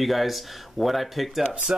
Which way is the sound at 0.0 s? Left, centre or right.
Centre.